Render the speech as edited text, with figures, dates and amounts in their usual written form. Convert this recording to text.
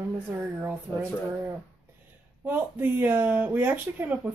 Missouri girl through and through. Well, we actually came up with